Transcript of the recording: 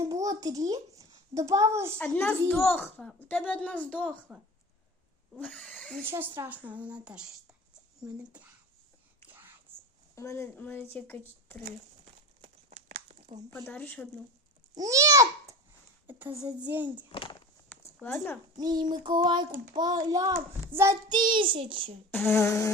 Було три, добавилось Одна дві. Здохла. У тебе одна здохла. Нічого страшного, вона теж считається. У мене п'ять. П'ять. У мене тільки три. Подаришь одну. Нет! Это за деньги. Ладно? Мій Миколай купляв за тисячі.